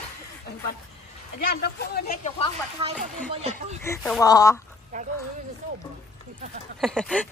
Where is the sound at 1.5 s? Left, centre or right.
Left.